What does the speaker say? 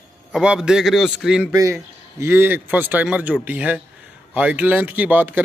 अब आप देख रहे हो स्क्रीन पे, ये एक फर्स्ट टाइमर जोटी है। हाइट लेंथ की बात करें।